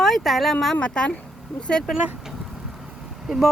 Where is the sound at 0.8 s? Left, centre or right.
Left.